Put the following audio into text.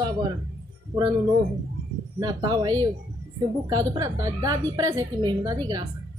Agora, por ano novo, Natal aí, eu fiz um bocado pra dar de presente mesmo, dar de graça.